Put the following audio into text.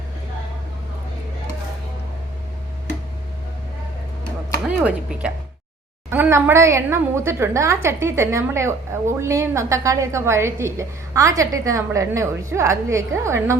നമുക്കൊന്ന് യോജിപ്പിക്കാം. അങ്ങനെ നമ്മുടെ എണ്ണ മൂത്തിട്ടുണ്ട്. ആ ചട്ടിയിൽ തന്നെ നമ്മൾ ഉള്ളിയും തക്കാളിയൊക്കെ വഴറ്റിയില്ലേ, ആ ചട്ടിയിൽ തന്നെ നമ്മൾ എണ്ണ ഒഴിച്ചു. അതിലേക്ക് എണ്ണ.